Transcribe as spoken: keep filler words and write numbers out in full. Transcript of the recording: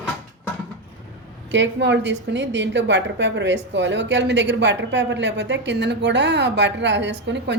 Cake mould తీసుకుని దీంట్లో butter paper వేసుకోవాలి. ఒకవేళ మీ దగ్గర బటర్ పేపర్ లేకపోతే కిందన కూడా బటర్ రాసేసుకుని కొంచెం.